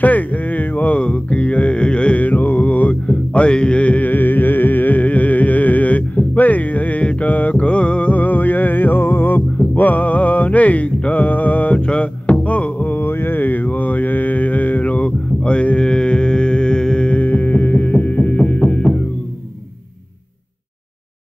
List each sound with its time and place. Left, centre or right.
0.0 s a sound: left
0.9 s music: left
2.1 s mantra: left
3.1 s music: left
4.0 s music: left
8.1 s music: left
9.8 s music: left
11.0 s mantra: left
11.2 s music: left
13.0 s a sound: left
13.4 s mantra: left
15.0 s mantra: left
17.1 s music: left
18.8 s music: centre